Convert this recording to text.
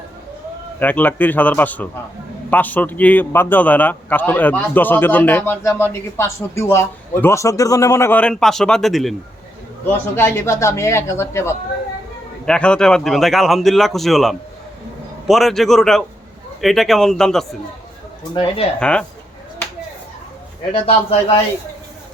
1,30,500। হ্যাঁ। 500 কি বাদ দেওয়া যায় না কাস্টমার দর্শকদের জন্য? আমার যেমন নাকি 500 দেওয়া, দর্শকদের জন্য মনে করেন 500 বাদ দিয়ে দিলেন। দর্শক আইলে বাদ আমি 1000 টাকা বাদ দেবো। 1000 টাকা বাদ দিবেন। তাই আলহামদুলিল্লাহ খুশি হলাম। পরের যে গরুটা, এটা কেমন দাম চাচ্ছেন? কোনটা এটা? হ্যাঁ। এটা দাম চাই ভাই।